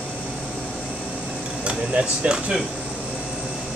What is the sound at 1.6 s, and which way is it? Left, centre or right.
Speech, right.